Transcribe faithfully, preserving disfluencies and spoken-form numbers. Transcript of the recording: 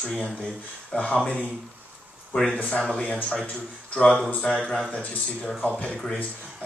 And they, uh, how many were in the family, and try to draw those diagrams that you see. They're called pedigrees.